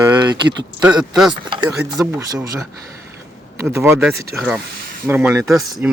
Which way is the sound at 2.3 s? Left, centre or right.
Centre.